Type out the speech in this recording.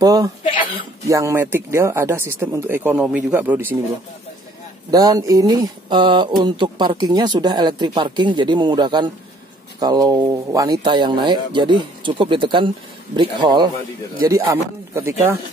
yang matic, dia ada sistem untuk ekonomi juga bro di sini bro. Dan ini untuk parkingnya sudah electric parking, jadi memudahkan kalau wanita yang naik, jadi cukup ditekan brake hold, jadi aman ketika.